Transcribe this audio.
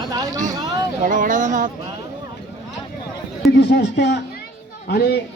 संस्था आणि.